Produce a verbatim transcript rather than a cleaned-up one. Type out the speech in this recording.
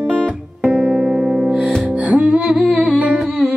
Mm.